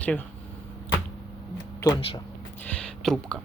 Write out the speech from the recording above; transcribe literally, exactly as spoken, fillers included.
тонша трубка.